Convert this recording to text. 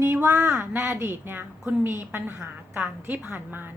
นี้ว่าในอดีตเนี่ยคุณมีปัญหากันที่ผ่านมา